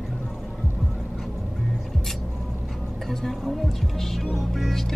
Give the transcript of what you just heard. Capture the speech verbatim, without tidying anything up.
Cause I only trust you, bitch.